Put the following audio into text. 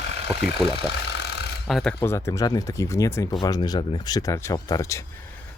Po kilku latach. Ale tak poza tym żadnych takich wgnieceń poważnych, żadnych przytarć, obtarć.